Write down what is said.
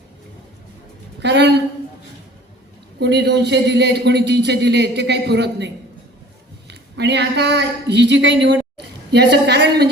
कारण कोणी 200 दिलेत, कोणी 300 दिले, ते काही पुरत नाही. आणि आता ही जी काही निवड, याचं कारण म्हणजे.